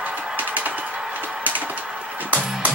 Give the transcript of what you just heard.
(no speech)